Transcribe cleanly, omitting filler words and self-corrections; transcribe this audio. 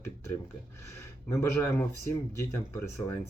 Підтримки. Ми бажаємо всім дітям-переселенцям.